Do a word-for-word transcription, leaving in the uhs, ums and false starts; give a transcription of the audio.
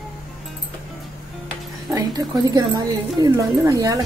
லைட்டாக கொதிக்கிற மாதிரி இருக்குது. இதில் வந்து நான் ஏலக்காய்.